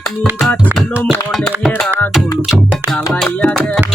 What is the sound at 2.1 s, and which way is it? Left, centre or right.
Music, centre.